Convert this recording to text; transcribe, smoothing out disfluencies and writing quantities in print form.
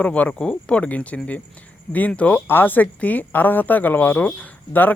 వరకు పొడిగించింది. దీంతో ఆసక్తి, అర్హత గలవారు.